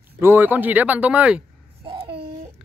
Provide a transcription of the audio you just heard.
Rồi con gì đấy bạn Tôm ơi?